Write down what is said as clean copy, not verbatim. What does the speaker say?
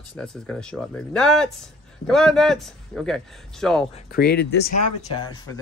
Nuts is going to show up maybe. Nuts! Come on, Nuts! Okay, so created this habitat for